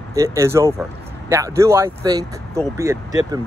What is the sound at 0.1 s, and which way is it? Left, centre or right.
Speech, centre.